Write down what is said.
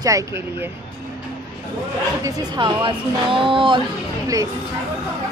चाय के लिए। So this is how a small place.